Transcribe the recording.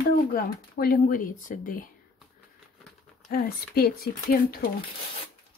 Adăugăm o linguriță de speții pentru